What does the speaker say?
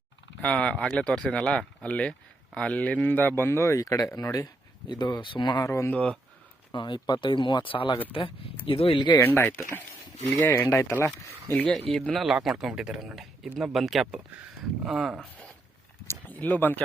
ಆಗಲೇ ತೋರಿಸಿದ್ನಲ್ಲ ಅಲ್ಲಿ, ಅಲ್ಲಿಂದ ಬಂದು ಈ ಕಡೆ ನೋಡಿ, ಇದು ಸುಮಾರು ಒಂದು 25-30 ಸಾಲಾಗುತ್ತೆ. ಇದು ಇಲ್ಲಿಗೆ ಎಂಡ್ ಆಯಿತು. ಇಲ್ಲಿಗೆ ಎಂಡ್ ಆಯ್ತಲ್ಲ, ಇಲ್ಲಿಗೆ ಇದನ್ನ ಲಾಕ್ ಮಾಡ್ಕೊಂಡ್ಬಿಟ್ಟಿದ್ದಾರೆ ನೋಡಿ. ಇದನ್ನ ಬಂದ್ ಕ್ಯಾಪ್, ಇಲ್ಲೂ ಬಂದ್.